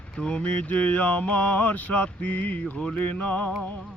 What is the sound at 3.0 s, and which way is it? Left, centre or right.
Mantra, left.